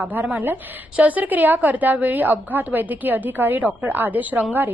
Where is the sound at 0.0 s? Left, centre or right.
Right.